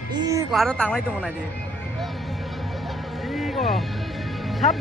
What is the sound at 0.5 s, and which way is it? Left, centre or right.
Speech, centre.